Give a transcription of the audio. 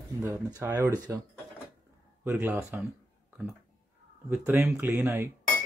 എന്താ പറയുക, ചായ കുടിച്ച ഒരു ഗ്ലാസ്സാണ് കണ്ടോ. അപ്പോൾ ഇത്രയും ക്ലീനായി.